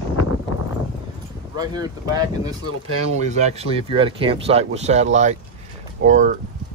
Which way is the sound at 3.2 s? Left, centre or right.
Centre.